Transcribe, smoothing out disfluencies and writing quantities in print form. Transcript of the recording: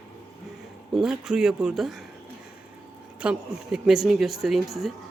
Bunlar kuruyor burada. Tam pekmezini göstereyim size.